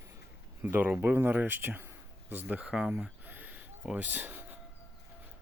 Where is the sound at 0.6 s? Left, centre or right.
Right.